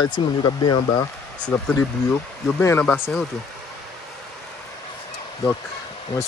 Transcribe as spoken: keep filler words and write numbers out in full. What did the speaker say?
Timoun yo k ap benyen anba, se n ap tande bri yo. Yo benyen nan basen yo tou. Donk, mwen.